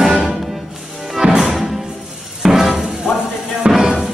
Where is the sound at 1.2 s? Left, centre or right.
Centre.